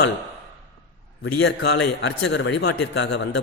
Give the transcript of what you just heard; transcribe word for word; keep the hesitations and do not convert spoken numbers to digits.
விடியற்காலை அர்ச்சகர் வழிபாட்டிற்காக வந்த.